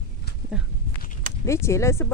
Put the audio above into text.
Dah. Licin lah sebab.